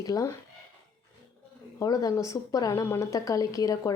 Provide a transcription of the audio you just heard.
அவ்வளோதாங்க, சூப்பரான மணத்தக்காளி கீரை குழம்பு.